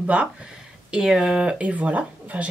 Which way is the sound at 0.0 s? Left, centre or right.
Right.